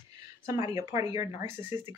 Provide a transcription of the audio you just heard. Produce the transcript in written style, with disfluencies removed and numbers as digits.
Somebody a part of your narcissistic